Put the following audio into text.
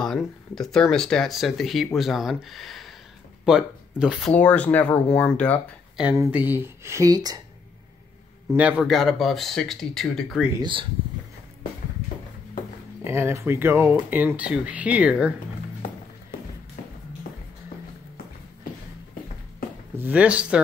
The thermostat said the heat was on, but the floors never warmed up and the heat never got above 62 degrees. And if we go into here, this